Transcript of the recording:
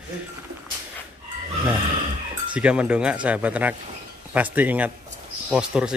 Nah, jika mendongak sahabat ternak pasti ingat postur.